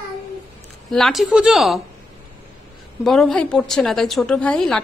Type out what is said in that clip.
লাঠি খুঁজো? বড় ভাই পড়ছে না, তাই ছোট ভাই লাঠি।